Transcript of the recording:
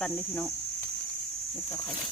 กันเลยพี่น้อง เดี๋ยวสาวไข่